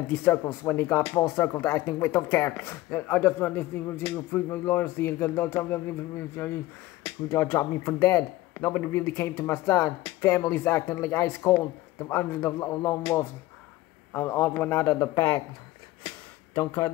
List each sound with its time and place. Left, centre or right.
0.1 s speech: left
16.5 s speech: left